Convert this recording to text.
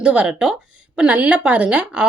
வரட்டும். இப்போ நல்லா பாருங்கள்.